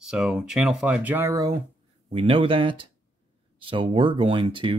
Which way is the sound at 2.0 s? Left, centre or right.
Right.